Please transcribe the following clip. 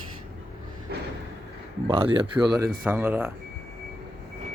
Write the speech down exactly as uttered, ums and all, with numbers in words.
Bal yapıyorlar insanlara.